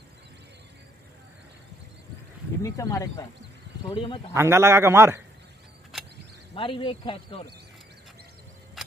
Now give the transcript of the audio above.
नीचे मार एक बार, छोड़िए मत। हंगा लगा के मार। मारी भी एक खींच कर।